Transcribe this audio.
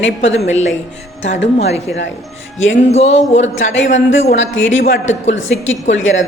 நினைப்பதும் இல்லை. தடுமாறுகிறாய். எங்கோ ஒரு தடை வந்து உனக்கு இடிபாட்டுக்குள் சிக்கிக் கொள்கிறது.